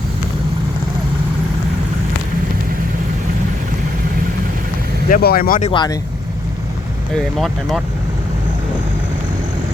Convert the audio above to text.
เดี๋ยวบอกไอ้มอสดีกว่านี่ เออไอ้มอสไอ้มอส